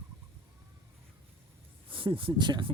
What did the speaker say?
Jangan.